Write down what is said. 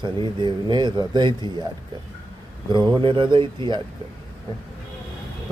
શનિદેવને હૃદયથી યાદ કરે, ગ્રહોને હૃદયથી યાદ કરે.